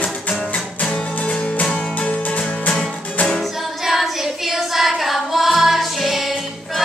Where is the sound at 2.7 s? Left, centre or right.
Centre.